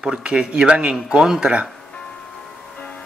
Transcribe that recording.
Porque iban en contra.